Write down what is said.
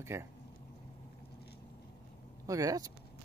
Look here. Look at that. That's